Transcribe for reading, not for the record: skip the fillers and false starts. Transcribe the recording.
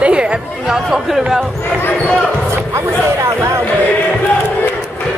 They hear everything y'all talking about. I would say it out loud, but.